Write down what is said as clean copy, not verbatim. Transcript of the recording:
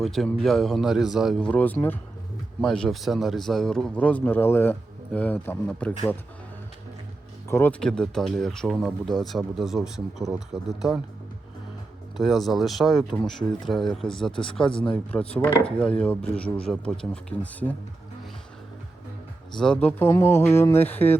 Потім я його нарізаю в розмір. Майже все нарізаю в розмір, але там, наприклад, короткі деталі, якщо вона буде, оця буде зовсім коротка деталь, то я залишаю, тому що її треба якось затискати, з нею працювати. Я її обріжу вже потім в кінці. За допомогою нехитрої.